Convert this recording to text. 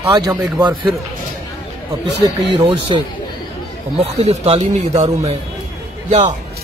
आज हम एक बार फिर पिछले कई रोज़ से मुख्तलिफ तालीमी इदारों में या।